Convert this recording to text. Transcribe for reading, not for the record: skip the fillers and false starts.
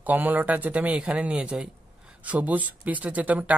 কমলাটা যদি আমি এখানে নিয়ে যাই, সবুজ পিসটা যেহেতু আমি